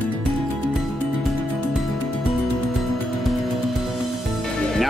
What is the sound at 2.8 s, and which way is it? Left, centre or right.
Music, centre.